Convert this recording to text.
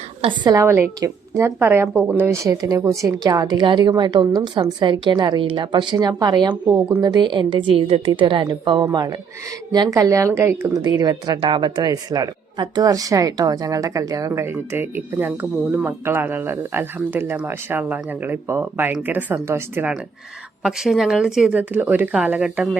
അസ്സലാമു അലൈക്കും. ഞാൻ പറയാൻ പോകുന്ന വിഷയത്തിനെ കുറിച്ച് എനിക്ക് ആധികാരികമായിട്ടൊന്നും സംസാരിക്കാൻ അറിയില്ല. പക്ഷെ ഞാൻ പറയാൻ പോകുന്നത് എന്റെ ജീവിതത്തിലത്തെ ഒരു അനുഭവമാണ്. ഞാൻ കല്യാണം കഴിക്കുന്നത് 22-ാമത്തെ വയസ്സിലാണ്. 10 വർഷമായിട്ടോ ഞങ്ങളുടെ കല്യാണം കഴിഞ്ഞിട്ട്. ഇപ്പം ഞങ്ങൾക്ക് 3 മക്കളാണുള്ളത്. അൽഹംദുലില്ലാ, മാഷാ അല്ലാ, ഞങ്ങളിപ്പോൾ ഭയങ്കര സന്തോഷത്തിലാണ്. പക്ഷേ ഞങ്ങളുടെ ജീവിതത്തിൽ ഒരു കാലഘട്ടം.